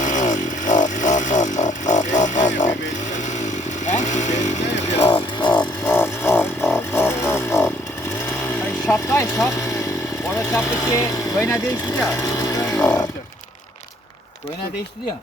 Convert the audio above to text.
He? Ay, şapka şap. Orada şaptaki koyuna değişti ya. Koyuna değişti ya.